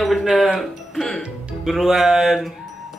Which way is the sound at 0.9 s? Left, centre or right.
Centre.